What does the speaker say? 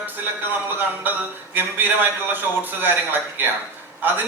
ിലൊക്കെ നമ്മൾ കണ്ടത് ഗംഭീരമായിട്ടുള്ള ഷോട്ട്സ് കാര്യങ്ങളൊക്കെയാണ്. അതിന്.